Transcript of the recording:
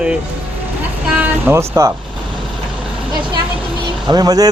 नमस्कार. नमस्कार. कसे आहे तुम्ही? आम्ही मजेत.